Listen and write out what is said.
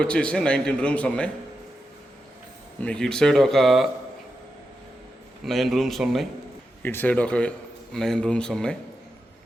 వచ్చేసి 19 రూమ్స్ ఉన్నాయి. మీకు ఇటు సైడ్ ఒక 9 రూమ్స్ ఉన్నాయి, ఇటు సైడ్ ఒక 9 రూమ్స్ ఉన్నాయి.